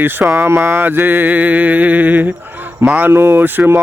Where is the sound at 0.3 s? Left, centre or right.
Right.